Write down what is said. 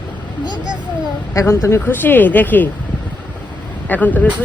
এখন তুমি খুশি? দেখি এখন তুমি খুশি?